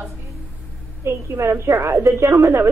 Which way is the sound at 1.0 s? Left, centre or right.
Right.